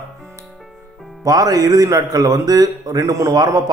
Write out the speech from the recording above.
வார இறுதி நாட்களில் வந்து 2-3 வாரமாக.